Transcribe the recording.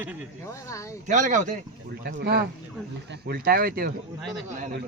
ठेवायला काय होते? उलटा उलटा होय तो.